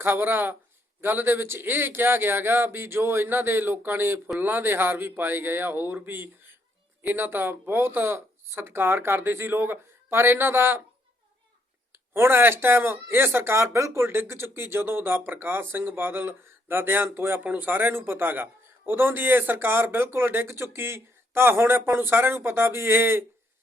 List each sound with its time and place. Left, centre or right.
0.0 s speech: right
11.9 s speech: right